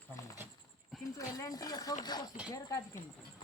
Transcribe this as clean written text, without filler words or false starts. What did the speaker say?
কিন্তু এলএনটি সব থেকে সুখের কাজ কিন্তু।